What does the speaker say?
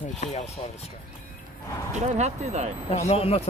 To the other side of the street. You don't have to though. No, I'm not.